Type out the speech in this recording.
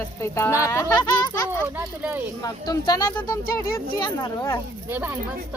नातू रोज येतो, नातू लय. मग तुमचा ना तर तुमच्याकडेच येणार हो. लय भारी मस्त.